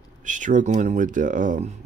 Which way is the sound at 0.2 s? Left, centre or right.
Right.